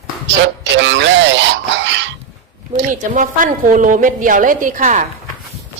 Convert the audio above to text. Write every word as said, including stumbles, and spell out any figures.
ชุดเต็มเลย มื้อนี้จะมาฟันโคโลเม็ดเดียวเลยติค่ะ